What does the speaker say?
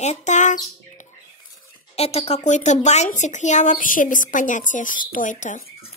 Это какой-то бантик. Я вообще без понятия, что это.